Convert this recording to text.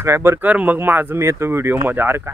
Subscriber कर, मग माझं मी येतो व्हिडिओमध्ये. अरे काय.